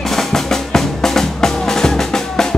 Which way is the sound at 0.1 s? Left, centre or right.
Centre.